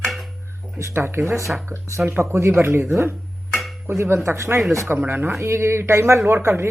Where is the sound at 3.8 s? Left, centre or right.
Right.